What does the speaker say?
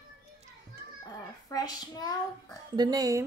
Fresh milk. The name?